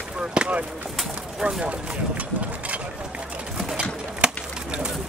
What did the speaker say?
First. All right. One more.